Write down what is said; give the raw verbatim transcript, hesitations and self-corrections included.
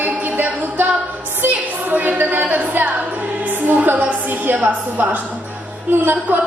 І де блукав, всіх в свої тенета взяв. Слухала всіх я вас уважно. Ну, наркотик.